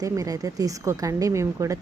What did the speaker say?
మీరైతే తీసుకోకండి. మేము కూడా.